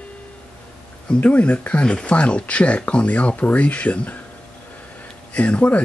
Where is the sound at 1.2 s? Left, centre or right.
Left.